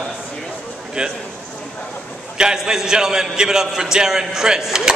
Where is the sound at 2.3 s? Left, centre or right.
Centre.